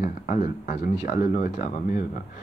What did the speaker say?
Alle, also nicht alle Leute, aber mehrere.